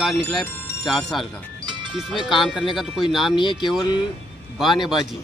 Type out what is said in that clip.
निकला है 4 साल का, इसमें काम करने का तो कोई नाम नहीं है, केवल बहानेबाजी।